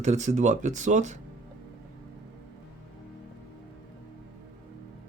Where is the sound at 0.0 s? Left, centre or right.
Right.